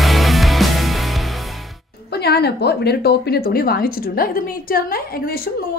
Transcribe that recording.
അപ്പോൾ ഞാനപ്പോൾ ഇവിടെ ഒരു ടോപ്പിന്റെ തുണി വാങ്ങിച്ചിട്ടുണ്ട്. ഇത് മീറ്ററിന് ഏകദേശം 100